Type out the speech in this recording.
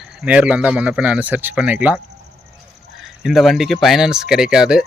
நேரில் வந்தால் முன்ன பின்ன அனுசரித்து பண்ணிக்கலாம். இந்த வண்டிக்கு ஃபைனான்ஸ் கிடைக்காது.